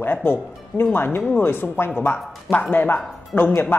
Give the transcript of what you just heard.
Apple, nhưng mà những người xung quanh của bạn, bạn bè bạn, đồng nghiệp bạn.